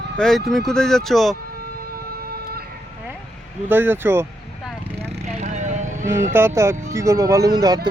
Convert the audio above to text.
এই তুমি কোথায় যাচ্ছ? হ্যাঁ। কোথায় যাচ্ছ? তা কি করবো, বালুর মধ্যে হাঁটতে।